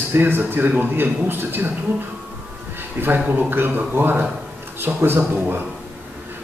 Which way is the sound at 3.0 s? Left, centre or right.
Right.